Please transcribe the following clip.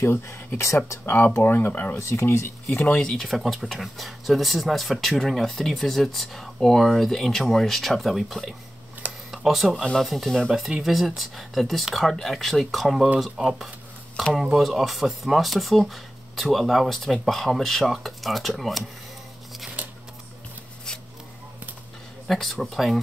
Field except Borrowing of Arrows. You can only use each effect once per turn. So this is nice for tutoring our 3 Visits or the Ancient Warrior's Trap that we play. Also, another thing to note about 3 Visits, that this card actually combos off with Masterful to allow us to make Bahamut Shark turn 1. Next, we're playing